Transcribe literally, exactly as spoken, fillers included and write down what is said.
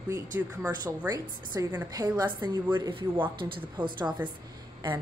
We do commercial rates, so you're gonna pay less than you would if you walked into the post office and